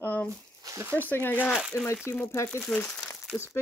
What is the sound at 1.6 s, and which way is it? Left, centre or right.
Speech, centre.